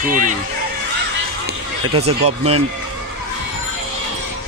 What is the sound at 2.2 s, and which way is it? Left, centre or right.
Speech, centre.